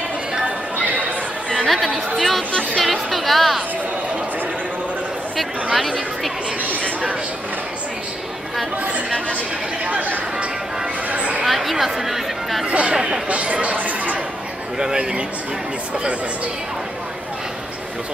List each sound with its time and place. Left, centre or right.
0.7 s a sound: right
1.7 s speech: centre
9.8 s speech: right
11.1 s a sound: right
11.4 s speech: centre
12.6 s speech: right
12.9 s a man's voice: centre
13.3 s speech: right
14.8 s a man's voice: centre